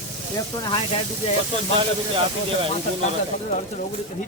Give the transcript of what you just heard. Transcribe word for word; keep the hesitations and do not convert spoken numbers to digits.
એકસો ને સાઠ સાઠ રૂપિયા. બસો ચાલીસ રૂપિયા આપી દેવાય, ઊભું ન રખાય. અડસઠ, ઓગણીસ.